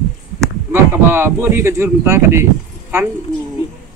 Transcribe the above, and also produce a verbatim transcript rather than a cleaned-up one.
Mar ka ba bu di ka jur menta ka di kan.